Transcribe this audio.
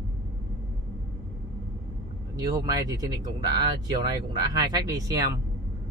Như hôm nay thì Thiên Định cũng đã chiều nay cũng đã hai khách đi xem.